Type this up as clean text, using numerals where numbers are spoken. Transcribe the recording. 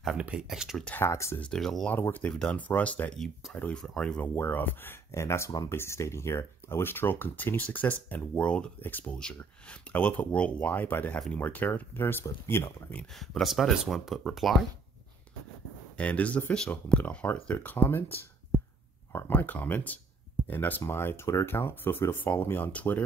Having to pay extra taxes. There's a lot of work they've done for us that you probably aren't even aware of. And that's what I'm basically stating here. I wish Turo continued success and world exposure. I will put worldwide, but I didn't have any more characters, but you know what I mean. But that's about it. I just want to put reply. And this is official. I'm going to heart their comment, heart my comment. And that's my Twitter account. Feel free to follow me on Twitter.